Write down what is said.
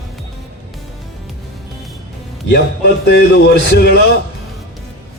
75 ವರ್ಷಗಳ.